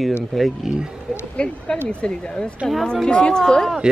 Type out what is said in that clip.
You and Peggy. It's got to be sitting down. It's got to be Do you see its foot?